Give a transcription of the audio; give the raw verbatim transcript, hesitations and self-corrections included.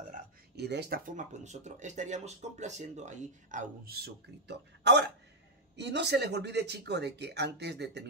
Y de esta forma, pues nosotros estaríamos complaciendo ahí a un suscriptor. Ahora, y no se les olvide, chicos, de que antes de terminar